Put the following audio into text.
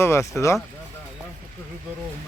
Завести, так? Да? Да, я вам покажу дорогу.